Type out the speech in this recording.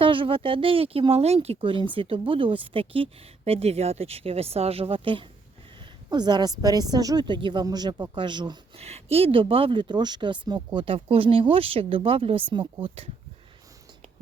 Висаджувати, а деякі маленькі корінці, то буду ось такі П9 висаджувати. Ну, зараз пересажу і тоді вам уже покажу. І добавлю трошки осмокота. В кожний горщик добавлю осмокот.